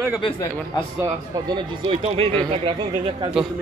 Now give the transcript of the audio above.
Cabeça, né? As dona 18, então vem, tá gravando, vem ver a casa também.